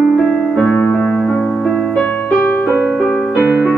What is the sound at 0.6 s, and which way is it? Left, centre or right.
Keyboard, left.